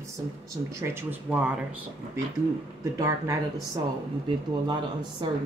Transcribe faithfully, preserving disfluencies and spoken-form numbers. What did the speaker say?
Some, some treacherous waters. You've been through the dark night of the soul. You've been through a lot of uncertainty.